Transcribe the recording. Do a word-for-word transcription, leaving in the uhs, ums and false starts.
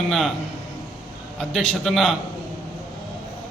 అధ్యక్షతన.